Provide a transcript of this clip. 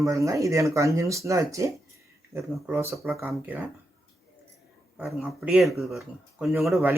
பாருங்கள், இது எனக்கு 5 நிமிஷம் தான் ஆச்சு. பாருங்க, க்ளோஸ்அப்பில் காமிக்கிறேன் பாருங்கள், அப்படியே இருக்குது பாருங்கள், கொஞ்சம் கூட வலி.